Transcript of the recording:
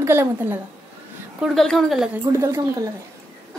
গার্লের মতন লাগা। Good girl কেমন করে লাগায়? গুড গার্ল কেমন করে লাগায়?